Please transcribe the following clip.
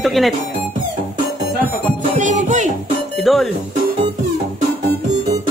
Ito kinet. Saan pagpasok? Ano mo, boy? Idol.